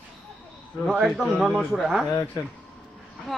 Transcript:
No, ekdom normal sure, ha? Action.